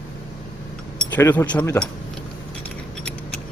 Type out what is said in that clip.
재료 설치합니다.